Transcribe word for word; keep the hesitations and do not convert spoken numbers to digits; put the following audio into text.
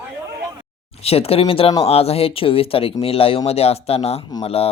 शेतकरी मित्रांनो, आज आहे चोवीस तारीख. मी लाईव्हमध्ये असताना मला.